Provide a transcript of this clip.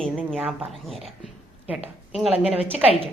ഞാൻ പറഞ്ഞുതരാം കേട്ടോ. നിങ്ങളെങ്ങനെ വെച്ച് കഴിക്കണം.